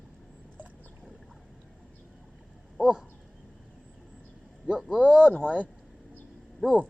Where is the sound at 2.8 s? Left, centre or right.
Centre.